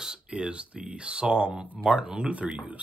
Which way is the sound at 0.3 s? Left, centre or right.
Right.